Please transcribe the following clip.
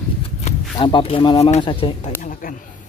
Tanpa berlama-lama saja kita nyalakan.